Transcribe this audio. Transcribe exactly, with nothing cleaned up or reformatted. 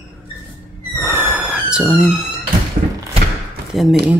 Chuanin tian meiin.